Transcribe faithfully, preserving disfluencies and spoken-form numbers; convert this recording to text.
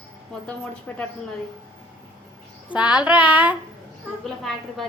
మొత్తం ముడిచిపెట్టట్టున్నది. చాలరా. ముగ్గుల ఫ్యాక్టరీ.